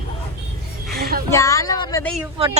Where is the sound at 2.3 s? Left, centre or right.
Centre.